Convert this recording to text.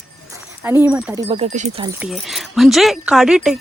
आणि ही म्हातारी बघा कशी चालतीये, म्हणजे काडी.